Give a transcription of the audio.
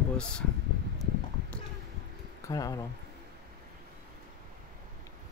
Bus. Keine Ahnung.